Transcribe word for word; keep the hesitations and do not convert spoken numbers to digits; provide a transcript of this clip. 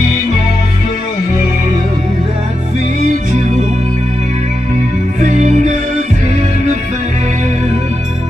Off the hand that feeds you, fingers in the fan.